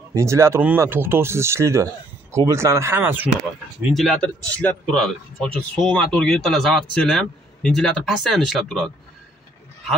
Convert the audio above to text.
Ventilyator umuman to'xtovsiz ishlaydi. Kobaltlarning hammasi shunaqa. Ventilyator ishlab turadi. Misol uchun, sovuq motorga ertalab zavod qilsanglar ham ventilyator постоянно ishlab turadi.